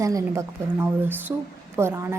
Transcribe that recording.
channel என்ன பார்க்க போகிறோம்னா ஒரு சூப்பரான